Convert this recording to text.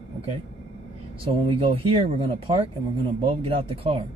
Okay? So when we go here, we're going to park and we're going to both get out the car.